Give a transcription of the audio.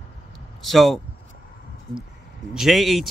So J18.